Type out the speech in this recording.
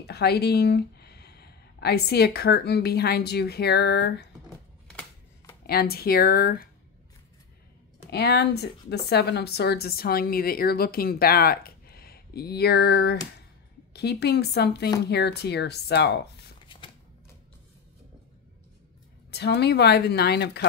Hiding. I see a curtain behind you here and here. And the Seven of Swords is telling me that you're looking back. You're keeping something here to yourself. Tell me why the Nine of Cups.